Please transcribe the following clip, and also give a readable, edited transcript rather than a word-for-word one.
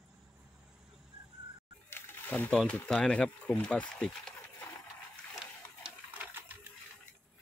ขั้นตอนสุดท้ายนะครับคลุมพลาสติก